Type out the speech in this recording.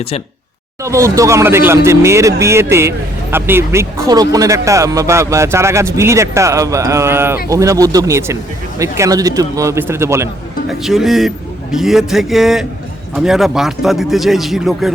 নিয়েছেন। অভিনব উদ্যোগ আমরা দেখলাম যে মেয়ের বিয়েতে আপনি বৃক্ষরোপণের একটা বা চারা গাছ বিলির একটা অভিনব উদ্যোগ নিয়েছেন, কেন যদি একটু বিস্তারিত বলেন। অ্যাকচুয়ালি বিয়ে থেকে আমি একটা বার্তা দিতে চাইছি লোকের।